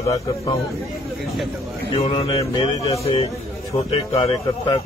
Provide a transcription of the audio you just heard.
अदा करता हूं कि उन्होंने मेरे जैसे एक छोटे कार्यकर्ता।